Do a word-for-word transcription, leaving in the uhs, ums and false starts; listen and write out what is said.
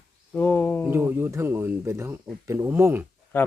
โอ้ อยู่อยู่เทั้งมันเป็นทั้งเป็นอุโมงค์ ครับ